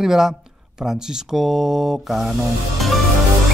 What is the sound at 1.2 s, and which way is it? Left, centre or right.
Music, centre.